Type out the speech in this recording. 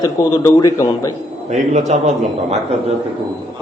কবুতরটা উড়ে কেমন ভাই? এগুলো 4-5 ঘন্টা মাকড়া জাতের কবুতর।